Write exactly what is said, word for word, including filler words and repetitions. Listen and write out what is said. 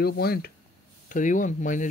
point three one minus.